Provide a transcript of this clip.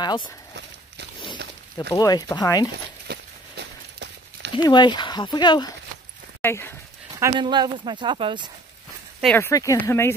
Miles. Good boy, behind. Anyway, off we go. Okay, I'm in love with my Toppos. They are freaking amazing.